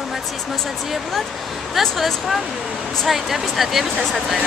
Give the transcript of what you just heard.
ინფორმაციის მოსაძიებლად და სხვადასხვა საიტების სტატიების დასაწერად.